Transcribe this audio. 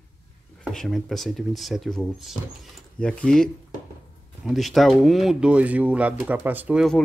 Fechamento para 127 volts. E aqui, onde está o 1, o 2 e o lado do capacitor, eu vou